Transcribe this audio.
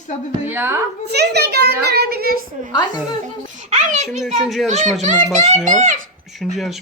Ya. Siz de gönderebilirsiniz. Anne. Şimdi üçüncü yarışmacımız başlıyor. Üçüncü yarışmacımız.